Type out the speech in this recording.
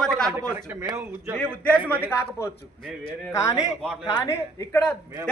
అది కాకపోవచ్చు, మేము మీ ఉద్దేశం అది కాకపోవచ్చు, కానీ ఇక్కడ.